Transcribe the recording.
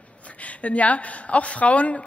Denn ja, auch Frauen